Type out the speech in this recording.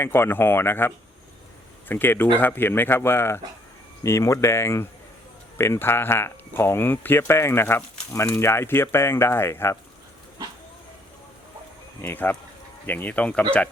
ก่อนห่อนะครับ สังเกตดูครับเห็นไหมครับว่า มีมดแดง เป็นพาหะของเพี้ยแป้งนะครับ มันย้ายเพี้ยแป้งได้ครับ นี่ครับ อย่างนี้ต้องกำจัด